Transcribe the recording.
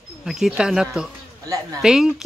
Makita na to. Wala na. Thank